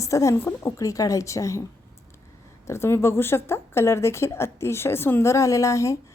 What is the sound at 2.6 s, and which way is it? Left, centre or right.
Speech, left.